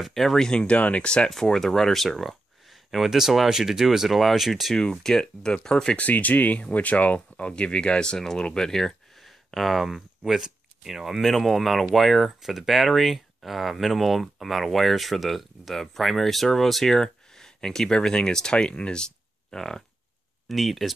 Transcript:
Everything done except for the rudder servo. And what this allows you to do is it allows you to get the perfect CG, which I'll give you guys in a little bit here, with a minimal amount of wire for the battery, minimal amount of wires for the primary servos here, and keep everything as tight and as neat as